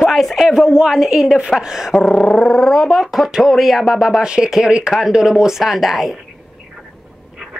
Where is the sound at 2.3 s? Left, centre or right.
Centre.